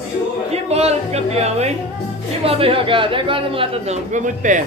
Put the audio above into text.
Que bola de campeão, hein? Que bola bem jogada. Agora não mata não, ficou muito perto.